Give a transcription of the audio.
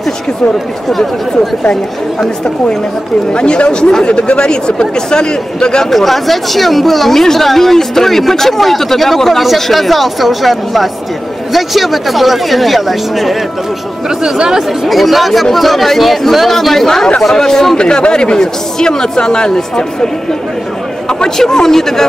Точки зору підходити до цього питання, а не з такої негативної. Они должны были договориться, подписали договор. А зачем было между устраивать министрами? Почему Войну, когда этот договор Янукович нарушили? Отказался уже от власти? Зачем это было все делать? Просто зараз И надо было войну. Надо обо всем договариваться, всем национальностям. А почему он не договаривается?